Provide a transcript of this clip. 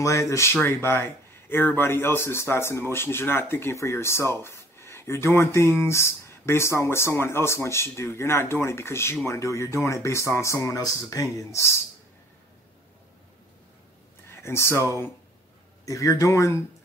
Led astray by everybody else's thoughts and emotions. You're not thinking for yourself. You're doing things based on what someone else wants you to do. You're not doing it because you want to do it. You're doing it based on someone else's opinions. And so if you're doing